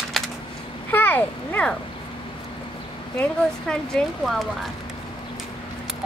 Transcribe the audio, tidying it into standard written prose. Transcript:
Hey, no. Dangles can't drink Wawa.